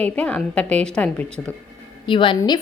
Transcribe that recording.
అయితే అంత టేస్ట్ అనిపించదు. ఇవన్నీ.